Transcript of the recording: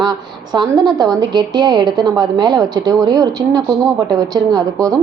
சந்தனத்தை வந்து கெட்டியாக எடுத்து நம்ம அது மேலே வச்சுட்டு ஒரே ஒரு சின்ன குங்குமப்பட்டை வச்சுருங்க, அது போதும்.